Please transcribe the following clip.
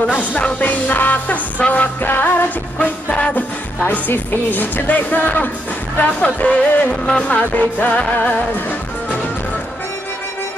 Nós não tem nada, só a cara de coitado. Aí se finge de leitão pra poder mamar deitado.